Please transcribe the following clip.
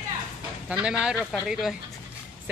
Están de madre los carritos estos.